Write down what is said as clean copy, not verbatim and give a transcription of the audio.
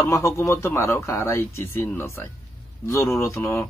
Borma hókumote marok, añára iccí sin no sai. Zorurot no.